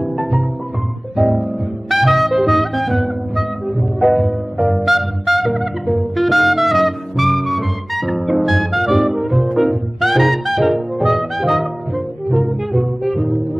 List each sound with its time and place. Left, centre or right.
0.0 s music: centre